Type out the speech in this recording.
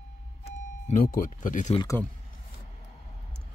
No code, but it will come.